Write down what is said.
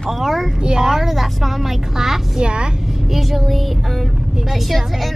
R, Yeah. R, that's not in my class. Yeah. Usually, but she was in